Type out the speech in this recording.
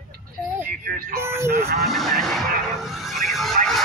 First time, it's no harm in that. You've got to get the